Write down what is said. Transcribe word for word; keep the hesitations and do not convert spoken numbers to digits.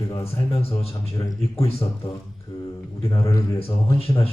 우리가 살면서 잠시 잊고 있었던 그 우리나라를 위해서 헌신하신.